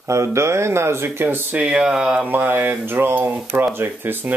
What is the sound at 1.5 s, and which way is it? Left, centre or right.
Speech, right.